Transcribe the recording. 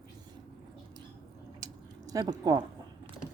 ใส่บักกอก